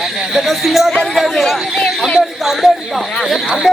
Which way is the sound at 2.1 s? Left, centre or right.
Centre.